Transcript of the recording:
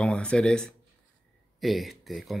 Vamos a hacer es con